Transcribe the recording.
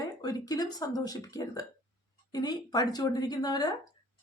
ഒരിക്കലും സന്തോഷിപ്പിക്കരുത്. ഇനി പഠിച്ചുകൊണ്ടിരിക്കുന്നവർ.